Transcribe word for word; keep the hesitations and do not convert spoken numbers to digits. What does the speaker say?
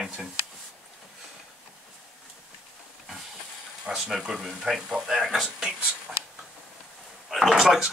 Painting. That's no good with the paint pot there because it keeps. It looks like it's